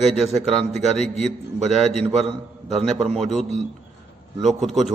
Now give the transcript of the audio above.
गए जैसे क्रांतिकारी गीत बजाए, जिन पर धरने पर मौजूद लोग खुद को।